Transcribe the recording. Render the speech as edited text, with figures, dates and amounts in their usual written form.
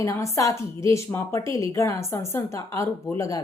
તેના સાથી રેશમા પટેલે ઘણા સણસણતા આરોપો લગાવ્યા.